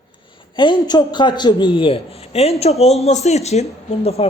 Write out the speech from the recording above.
En çok kaç bilgi? En çok olması için bunu da farklı.